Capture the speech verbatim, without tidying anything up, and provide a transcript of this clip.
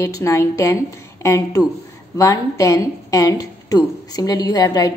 eight, nine, ten and two. one, ten and two. Similarly, you have write.